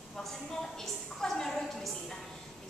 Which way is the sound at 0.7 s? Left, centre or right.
Centre.